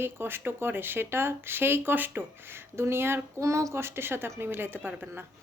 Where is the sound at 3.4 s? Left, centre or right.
Right.